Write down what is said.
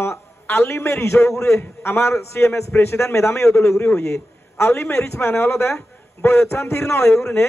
Early marriage-o ugure amar CMS president madam-e o dole guri hoye. Early marriage mane olode boyossan thir no oye gurinei.